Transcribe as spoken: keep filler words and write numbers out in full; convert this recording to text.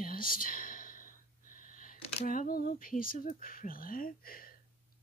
Just grab a little piece of acrylic.